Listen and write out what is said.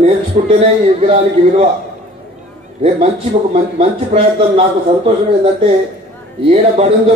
నేర్చుకుంటేనే ఈ విగ్రహానికి విలువ. రేపు మంచి ప్రయత్నం. నాకు సంతోషం ఏంటంటే ఏడ బడిందో.